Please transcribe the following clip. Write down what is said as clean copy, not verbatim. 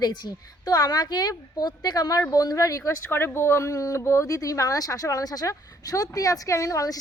দেখছি। তো আমাকে প্রত্যেক আমার বন্ধুরা রিকোয়েস্ট করে, বৌদি তুমি বাংলাদেশ আসো, বাংলাদেশ আসো। সত্যি আজকে আমি কিন্তু বাংলাদেশ।